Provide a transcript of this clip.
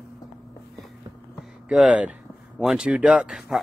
Good. 1, 2, duck.